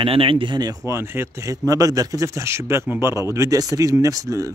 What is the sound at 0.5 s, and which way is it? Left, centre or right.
Speech, right.